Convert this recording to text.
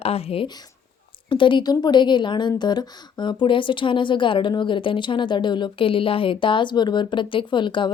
आहे. तर इथून पुढे गेल्यानंतर पुढे असं छान असं गार्डन वगैरे त्यांनी छान आता डेव्हलप केलेलं आहे. त्याचबरोबर प्रत्येक फलकावर.